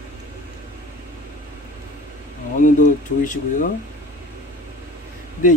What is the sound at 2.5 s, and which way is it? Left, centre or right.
Speech, left.